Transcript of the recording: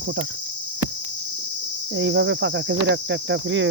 খোটার। এইভাবে পাকা খেজুর একটা একটা করে।